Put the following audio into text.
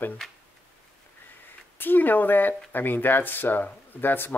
Do you know that? I mean, that's